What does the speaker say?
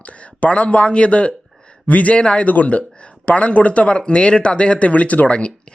പണം വാങ്ങിയത് വിജയനായതുകൊണ്ട് പണം കൊടുത്തവർ നേരിട്ട് അദ്ദേഹത്തെ വിളിച്ചു തുടങ്ങി.